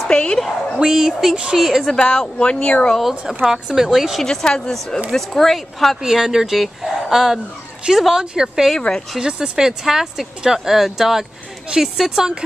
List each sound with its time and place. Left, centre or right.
0.1 s speech: left
0.7 s speech: centre
1.3 s speech: right
1.6 s speech: centre
2.0 s speech: left
3.0 s speech: centre
4.2 s speech: centre
5.1 s speech: centre
6.0 s speech: centre
8.7 s speech: centre
9.2 s speech: centre